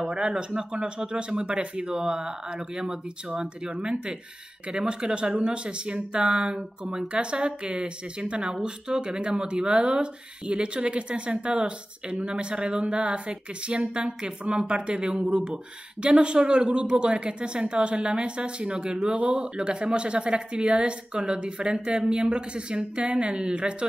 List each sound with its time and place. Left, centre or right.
0.1 s speech: right
19.1 s speech: right
19.5 s speech: right